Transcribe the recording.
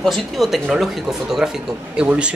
Dispositivo tecnológico fotográfico evolucionó.